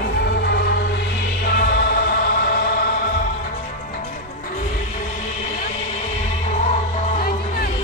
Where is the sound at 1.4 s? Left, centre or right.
Left.